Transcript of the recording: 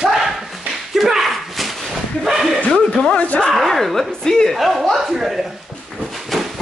Get back! Get back here! Dude, come on, it's just hair. Let me see it. I don't want to right now.